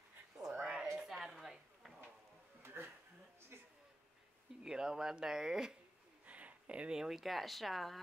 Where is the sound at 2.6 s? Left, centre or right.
Right.